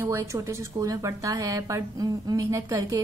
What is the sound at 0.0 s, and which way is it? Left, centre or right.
A woman's voice, right.